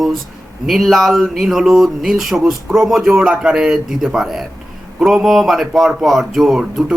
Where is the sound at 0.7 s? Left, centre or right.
Centre.